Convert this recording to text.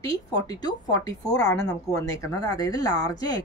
42, 44 ആണ് നമുക്ക് വന്നേക്കുന്നത്. അതായത് ലാർജ്,